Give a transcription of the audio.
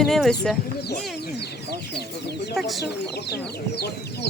Змінилися. Ні, ні. Так що, отак.